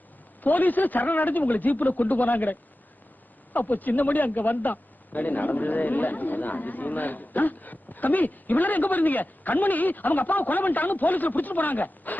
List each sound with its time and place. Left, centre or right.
0.4 s a man's voice: left